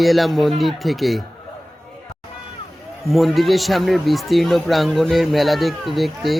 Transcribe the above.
এলাম মন্দির থেকে। মন্দিরের সামনের বিস্তীর্ণ প্রাঙ্গণের মেলা দেখতে দেখতে।